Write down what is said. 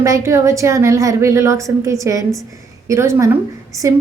Back to our channel Harivillu vlogs and kitchens. ఈరోజు మనం